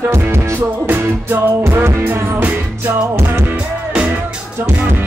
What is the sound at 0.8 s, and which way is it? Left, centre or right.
Music, right.